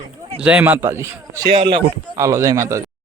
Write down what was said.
જય માતાજી. છે અલગ. હાલો, જય માતાજી.